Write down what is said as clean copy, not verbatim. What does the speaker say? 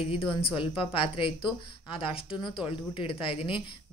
ಇದ್ದಿದ್ದು ಒಂದು ಸ್ವಲ್ಪ ಪಾತ್ರೆ ಇತ್ತು, ಅದಷ್ಟೂ ತೊಳೆದ್ಬಿಟ್ಟು ಇಡ್ತಾಯಿದ್ದೀನಿ.